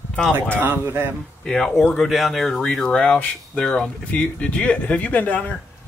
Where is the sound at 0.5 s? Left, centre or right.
Right.